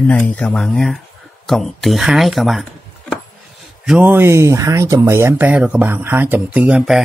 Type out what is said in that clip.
Này các bạn nha, cổng thứ hai các bạn. Rồi 2 chấm mấy ampere rồi các bạn, 2.4 ampere.